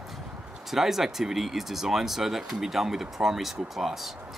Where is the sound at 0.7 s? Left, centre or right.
Centre.